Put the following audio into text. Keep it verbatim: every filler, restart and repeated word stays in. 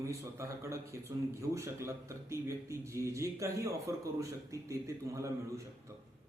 तुम्ही स्वतःकडे खेचून घेऊ शकलात तर ती व्यक्ती जे जे काही ऑफर करू शकते ते ते तुम्हाला मिळू शकतं.